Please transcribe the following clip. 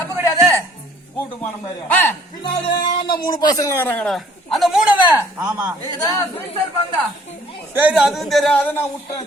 தப்பு கிடையாது. கூப்பிட்டு போன மாதிரி. பின்னாடியே அந்த மூணு பசங்க வராங்கடா. அந்த மூணவன். ஆமா. ஏதா ஃப்ரெண்ட்ஸா இருப்பாங்கடா. சரி, அதுவும் தெரியாது, நான் விட்டேன்.